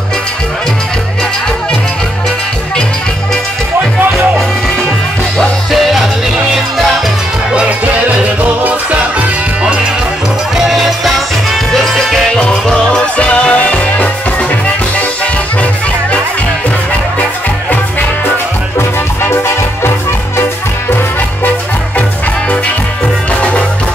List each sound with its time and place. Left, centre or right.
5.7 s music: centre
10.6 s music: centre
12.4 s music: centre
19.3 s music: left